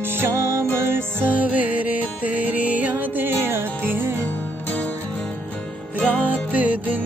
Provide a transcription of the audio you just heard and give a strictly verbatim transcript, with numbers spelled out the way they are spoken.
शाम सवेरे तेरी यादें आती हैं, रात दिन।